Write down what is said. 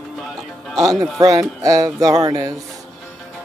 on the front of the harness.